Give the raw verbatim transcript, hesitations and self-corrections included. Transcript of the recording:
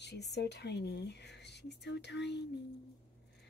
She's so tiny. She's so tiny.